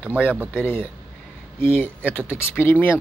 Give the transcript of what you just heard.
Это моя батарея. И этот эксперимент.